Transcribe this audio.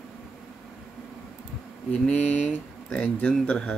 Ini tangent terhadap